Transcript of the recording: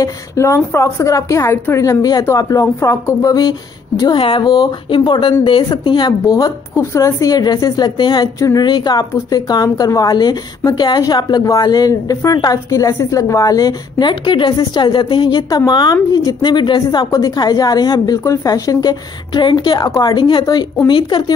Long frocks, अगर आपकी height थोड़ी लंबी है तो आप लॉन्ग फ्रॉक को भी जो है वो इम्पोर्टेंट दे सकती हैं। बहुत खूबसूरत से ये ड्रेसेस लगते हैं। चुनरी का आप उस पर काम करवा लें, मकैश आप लगवा लें, डिफरेंट टाइप्स की लेसेस लगवा लें, नेट के ड्रेसेस चल जाते हैं। ये तमाम ही जितने भी ड्रेसेस आपको दिखाए जा रहे हैं बिल्कुल फैशन के ट्रेंड के अकॉर्डिंग है। तो उम्मीद करती हूँ।